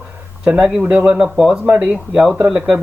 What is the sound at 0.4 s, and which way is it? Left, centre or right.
Speech, centre.